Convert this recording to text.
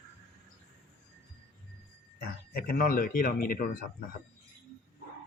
แอป Canon เลยที่เรามีในโทรศัพท์นะครับ